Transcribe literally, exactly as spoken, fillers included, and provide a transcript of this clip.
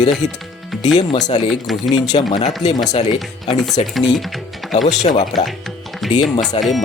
विरहित D M मसाले, गृहिणींच्या मनातले मसाले आणि चटणी अवश्य वापरा. डी एम मसाले.